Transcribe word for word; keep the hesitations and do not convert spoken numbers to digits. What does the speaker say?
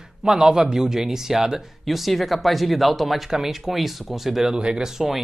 Uma nova build é iniciada e o Sieve é capaz de lidar automaticamente com isso, considerando regressões,